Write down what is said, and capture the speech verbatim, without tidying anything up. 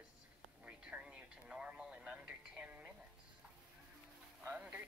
Return you to normal in under ten minutes. Under